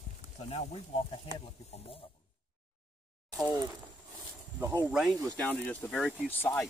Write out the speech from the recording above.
So now we walk ahead looking for more of them. The whole range was down to just a very few sites.